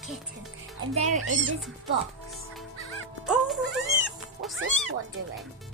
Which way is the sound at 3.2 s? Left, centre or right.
Centre.